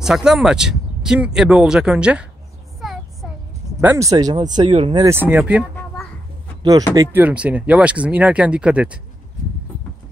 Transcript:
Saklambaç. Kim ebe olacak önce? Sen sayıyorsun. Ben mi sayacağım? Hadi sayıyorum. Neresini yapayım? Baba. Dur, bekliyorum seni. Yavaş kızım, inerken dikkat et.